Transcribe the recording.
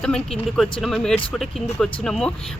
మేము కిందికి వచ్చినాము, మేము ఏడ్చుకుంటే కిందికి వచ్చినాము.